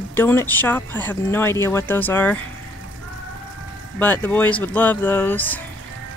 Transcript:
Donut shop. I have no idea what those are, but the boys would love those.